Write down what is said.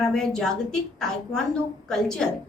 जागतिक taekwondo culture.